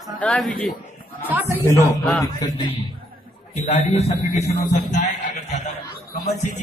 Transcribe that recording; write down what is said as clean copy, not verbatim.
खेलो, कोई दिक्कत नहीं है। खिलाड़ी सब्स्टिट्यूशन हो सकता है अगर ज्यादा। कमल सिंह।